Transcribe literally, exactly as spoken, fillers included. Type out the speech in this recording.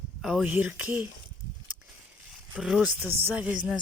А огірки просто завість на.